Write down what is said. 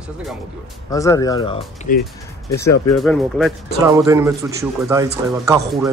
და გამოდივართ. ბაზარი არაა. კი, ესე აპირებენ მოკლედ. რამოდენიმე წუთში უკვე დაიწყება გახურება.